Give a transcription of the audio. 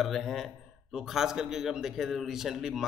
रहे हैं। तो खास करके अगर हम देखें तो रिसेंटली।